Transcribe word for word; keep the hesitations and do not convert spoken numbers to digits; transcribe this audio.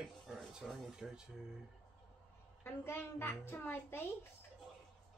Alright, so I need to go to... I'm going back to my base.